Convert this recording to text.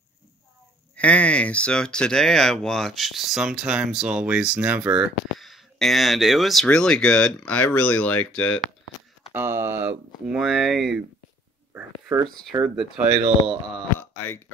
Hey, so today I watched Sometimes Always Never, and it was really good. I really liked it. When I first heard the title, I